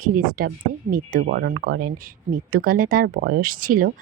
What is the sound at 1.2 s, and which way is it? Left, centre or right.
Speech, right.